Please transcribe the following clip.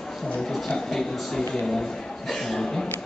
So I'll just chuck people's CV away.